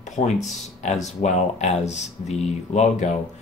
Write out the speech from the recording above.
points as well as the logo.